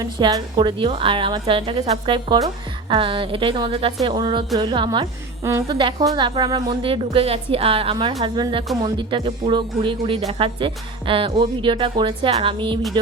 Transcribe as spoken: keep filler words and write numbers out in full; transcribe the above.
Share করে দিও, আর আমার চ্যানেলটাকে সাবস্ক্রাইব করো, এটাই তোমাদের কাছে অনুরোধ রইল আমার। তো দেখো তারপর আমরা মন্দিরে ঢুকে গেছি, আর আমার হাজব্যান্ড দেখো মন্দিরটাকে পুরো ঘুরিয়ে ঘুরিয়ে দেখাচ্ছে। ও ভিডিওটা করেছে আর আমি ভিডিও।